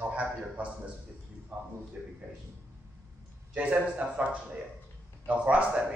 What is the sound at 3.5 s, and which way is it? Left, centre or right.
A man's voice, right.